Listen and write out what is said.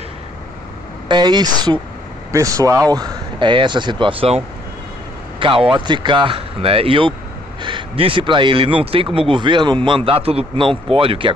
É isso, pessoal, é essa situação caótica, né? E eu disse para ele, não tem como o governo mandar tudo, não pode, o que